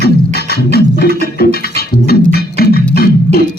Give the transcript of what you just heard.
(no speech)